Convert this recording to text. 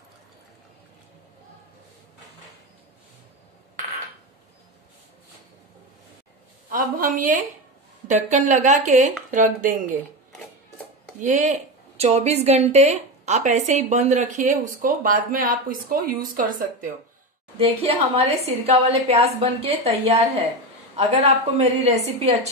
अब हम ये ढक्कन लगा के रख देंगे। ये 24 घंटे आप ऐसे ही बंद रखिए उसको, बाद में आप इसको यूज कर सकते हो। देखिए हमारे सिरका वाले प्याज बनके तैयार है। अगर आपको मेरी रेसिपी अच्छी